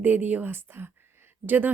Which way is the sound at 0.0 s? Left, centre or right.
Right.